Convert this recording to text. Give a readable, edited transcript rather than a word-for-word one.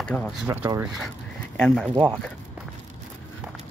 I was about to end my walk.